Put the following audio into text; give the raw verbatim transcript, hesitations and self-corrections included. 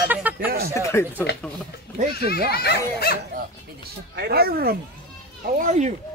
Yeah. Patron, yeah. Hiram, how are you?